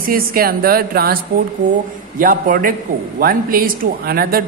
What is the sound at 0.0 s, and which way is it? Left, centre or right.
A man's voice, right.